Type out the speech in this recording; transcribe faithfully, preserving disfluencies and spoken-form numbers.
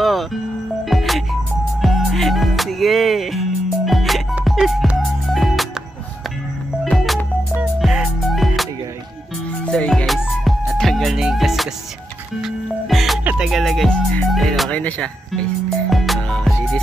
Oh. Sige. Sige. Sorry guys, natanggal na yung kaskas. Natanggal na guys. Ayun, okay na siya. Guys. Uh, linis.